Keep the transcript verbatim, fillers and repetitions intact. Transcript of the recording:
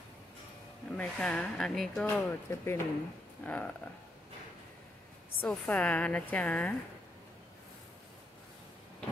เห็นไหมคะ อันนี้ก็จะเป็น โซฟานะจ๊ะ